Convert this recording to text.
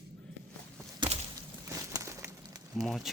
Mob.